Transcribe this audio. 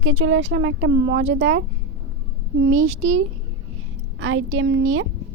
চলে আসলাম একটা মজাদার মিষ্টি আইটেম নিয়ে।